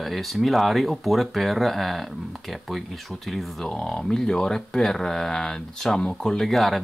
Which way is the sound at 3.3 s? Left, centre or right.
Centre.